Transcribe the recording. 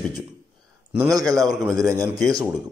നിങ്ങൾക്കെല്ലാവർക്കുമെതിരെ ഞാൻ കേസ് കൊടുക്കും.